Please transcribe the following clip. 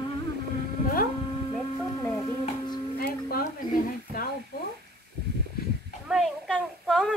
Hả? Mết tốt nè đi. Ai có mình hay cáo bố. Mày càng có.